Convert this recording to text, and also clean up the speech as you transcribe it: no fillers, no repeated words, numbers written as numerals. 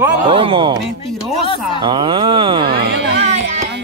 ¿Cómo? Mentirosa. Ah.